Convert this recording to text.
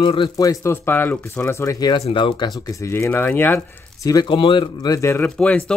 Unos repuestos para lo que son las orejeras en dado caso que se lleguen a dañar. Sirve como de repuesto.